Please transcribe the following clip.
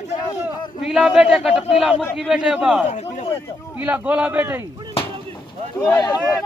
پیلا ٻیٹھے کٹ، پیلا مکی ٻیٹھے با۔ پیلا گولا ٻیٹھے۔